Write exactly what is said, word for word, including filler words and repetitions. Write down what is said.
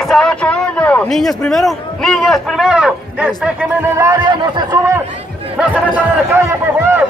A ocho años. ¿Niñas primero? Niñas primero. Despéjenme en el área, no se suban, no se metan en la calle, por favor.